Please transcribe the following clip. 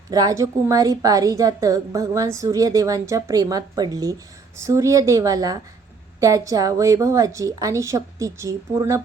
राजकुमारी पारिजातक भगवान सूर्यदेवांच्या प्रेमात पडली. सूर्यदेवाला त्याच्या वैभवाची आणि शक्तीची पूर्ण.